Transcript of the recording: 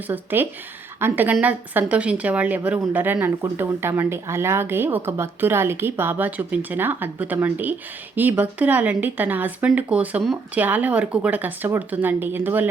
వస్తే అంతకన్నా సంతోషించే వాళ్ళు ఎవరు ఉండరని అనుకుంటూ ఉంటామండి. అలాగే ఒక భక్తురాలికి బాబా చూపించిన అద్భుతమండి. ఈ భక్తురాలండి తన హస్బెండ్ కోసం చాలా వరకు కూడా కష్టపడుతుందండి. ఎందువల్ల